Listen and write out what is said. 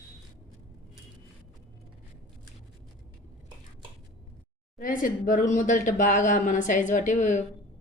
Friends, బొరుగుల ముద్దలు బాగా మన సైజు బట్టి.